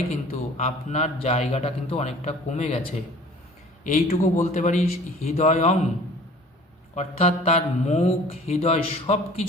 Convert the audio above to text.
কিন্তু আপনার জায়গাটা কিন্তু অনেকটা কমে গেছে। এইটুকু বলতে পারি, হৃদয়ং অর্থাৎ তার মুখ, হৃদয় সব কিছু।